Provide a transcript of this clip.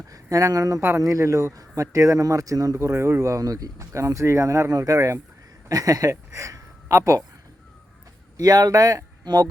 ഞാൻ അങ്ങനൊന്നും പറഞ്ഞില്ലല്ലോ, മറ്റേ തന്നെ മറിച്ചെന്നുകൊണ്ട് കുറേ ഒഴിവാകാൻ നോക്കി. കാരണം ശ്രീകാന്തിനെ അറിഞ്ഞവർക്കറിയാം. അപ്പോൾ ഇയാളുടെ മുഖം.